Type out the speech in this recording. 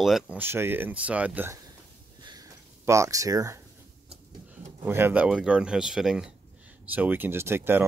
We'll show you inside the box here. We have that with a garden hose fitting, so we can just take that.